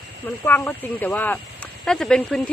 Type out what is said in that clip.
มันกว้างก็จริงแต่ว่าน่าจะเป็นพื้นที่